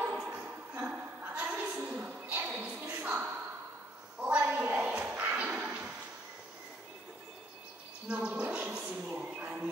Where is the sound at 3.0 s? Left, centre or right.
Centre.